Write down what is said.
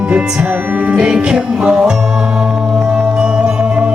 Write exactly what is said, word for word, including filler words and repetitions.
ก็ทำได้แค่มอง